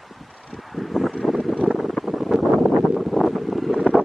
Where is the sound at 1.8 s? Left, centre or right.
Centre.